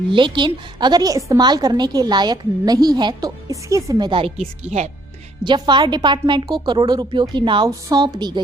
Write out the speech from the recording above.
लेकिन अगर ये इस्तेमाल करने के लायक नहीं है तो इसकी जिम्मेदारी किसकी है? जब फायर डिपार्टमेंट को करोड़ों रुपयों की नाव सौंप दी गई।